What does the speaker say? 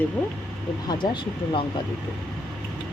দেবো এই ভাজা শুকনো লঙ্কা দুটো।